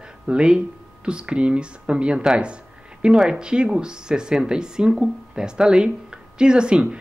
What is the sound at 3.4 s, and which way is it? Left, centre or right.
Speech, centre.